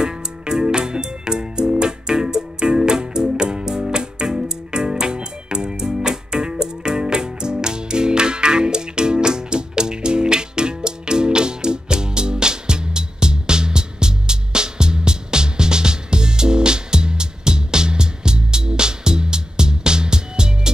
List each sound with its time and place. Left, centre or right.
0.0 s music: right